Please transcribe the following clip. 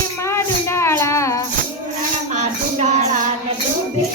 માં ડુંડાળા. માં ડુંડાળા ને દૂધ.